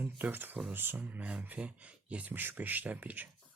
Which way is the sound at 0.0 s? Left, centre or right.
Right.